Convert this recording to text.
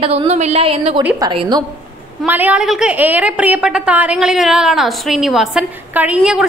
തൊന്നുമില്ല എന്നുകൂടി പറയുന്നു. മലയാളികൾക്ക് ഏറെ പ്രിയപ്പെട്ട താരങ്ങളിൽ ഒരാളാണ് ശ്രീനിവാസൻ. കഴിഞ്ഞ കുറച്ച്